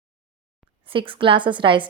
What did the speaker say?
6 glasses rice.